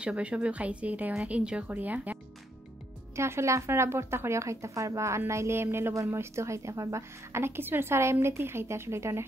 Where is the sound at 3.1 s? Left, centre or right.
Right.